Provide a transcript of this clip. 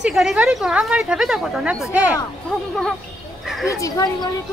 ガリガリ君あんまり食べたことなくて、ほんま。うちガリガリ君。